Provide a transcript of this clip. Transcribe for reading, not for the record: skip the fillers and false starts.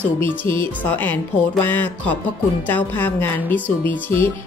ซูบิชิซอแอนโพสต์ว่าขอบพระคุณเจ้าภาพงานมิตซูบิชิ